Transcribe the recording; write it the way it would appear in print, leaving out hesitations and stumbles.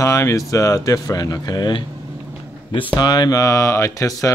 Time is different, okay? This time I tested.